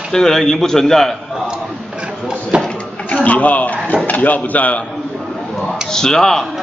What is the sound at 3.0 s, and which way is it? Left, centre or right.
Speech, left.